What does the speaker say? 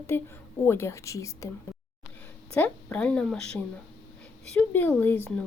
Одяг чистим. Це пральна машина. Всю білизну.